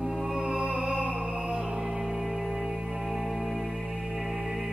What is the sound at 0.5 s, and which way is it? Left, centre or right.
Music, centre.